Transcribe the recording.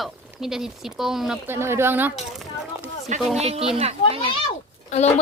มีแต่สิโปงเนาะเปิ้นเอ้ยดวงเนาะ สิโปงไปกิน เอาลง.